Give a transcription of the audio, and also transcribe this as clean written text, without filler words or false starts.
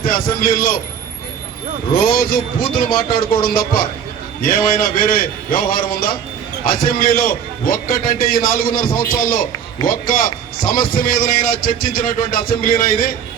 అసెంబ్లీలో రోజు బూతులు మాట్లాడుకోవడం తప్ప ఏమైనా వేరే వ్యవహారం ఉందా? అసెంబ్లీలో ఒక్కటంటే ఈ 4.5 సంవత్సరాల్లో ఒక్క సమస్య మీదనైనా చర్చించినటువంటి అసెంబ్లీనా ఇది?